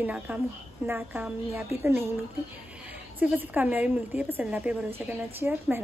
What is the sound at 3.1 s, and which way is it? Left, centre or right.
Speech, centre.